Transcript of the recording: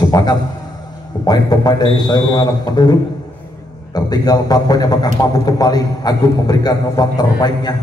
Semangat pemain-pemain dari Sayur Alam menurun. Tertinggal 4 poin, apakah mampu kembali? Agung memberikan umpan terbaiknya.